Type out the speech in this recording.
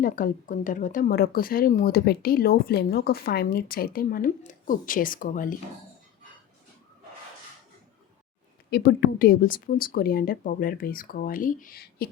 ఇలా కలుపుకున్న తర్వాత మరొకసారి మూత పెట్టి లో ఫ్లేమ్లో ఒక 5 మినిట్స్ అయితే మనం కుక్ చేసుకోవాలి. ఇప్పుడు 2 tablespoons coriander powder వేసుకోవాలి.